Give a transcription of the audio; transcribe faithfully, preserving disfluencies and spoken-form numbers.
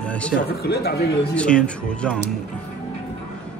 来线，清除账目。